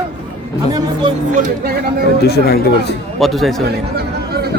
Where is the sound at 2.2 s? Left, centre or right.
Left.